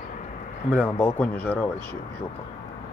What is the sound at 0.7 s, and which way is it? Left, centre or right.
Speech, centre.